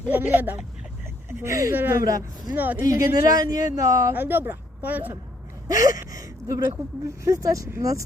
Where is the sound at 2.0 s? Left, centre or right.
Right.